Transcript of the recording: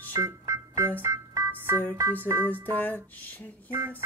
Shit, yes. Syracusa is dead. Shit, yes.